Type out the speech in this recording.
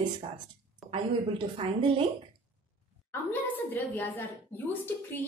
Discussed. Are you able to find the link? Amla Rasa Dravyas are used to create